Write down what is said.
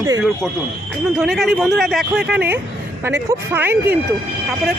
Pure cotton. একদম ধনেখালি বন্ধুরা দেখো এখানে, মানে খুব ফাইন কিন্তু কাপড়ের।